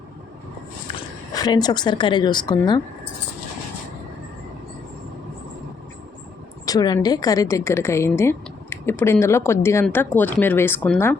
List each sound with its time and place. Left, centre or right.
1.3 s a woman's voice: centre
6.7 s a woman's voice: centre